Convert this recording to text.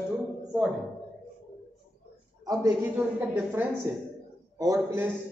To 14। अब देखिए जो इनका डिफरेंस है, ऑड प्लेस।